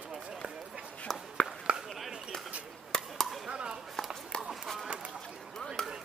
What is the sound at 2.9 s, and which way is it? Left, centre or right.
Chop, left.